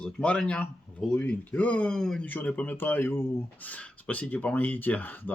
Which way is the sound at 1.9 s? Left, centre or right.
Centre.